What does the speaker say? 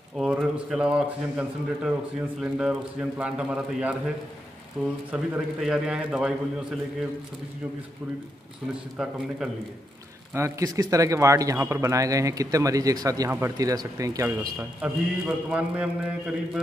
और उसके अलावा oxygen concentrator, oxygen cylinder, oxygen plant हमारा तैयार है। तो सभी तरह की तैयारियां हैं, दवाई गोलियों से लेके सभी चीज़ों की पूरी सुनिश्चितता हमने कर ली है। किस किस तरह के वार्ड यहाँ पर बनाए गए हैं, कितने मरीज एक साथ यहाँ भर्ती रह सकते हैं, क्या व्यवस्था है? अभी वर्तमान में हमने करीब